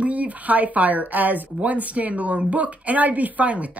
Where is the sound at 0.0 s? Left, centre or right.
Right.